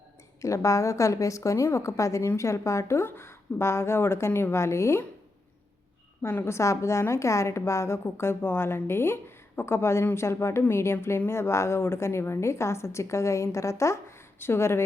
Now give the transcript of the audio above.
ఇలా బాగా కలిపేసుకొని ఒక 10 నిమిషాల పాటు బాగా ఉడకనివ్వాలి. మనకు సాబుదానా క్యారెట్ బాగా కుక్ అయిపోవాలండి. ఒక 10 నిమిషాల పాటు మీడియం ఫ్లేమ్ మీద బాగా ఉడకనివ్వండి. కాస్త చిక్కగా అయిన తర్వాత షుగర్.